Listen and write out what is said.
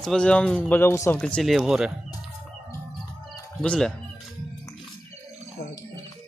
बजे हम बजाबू सबके चलिए भोरे, बुझले।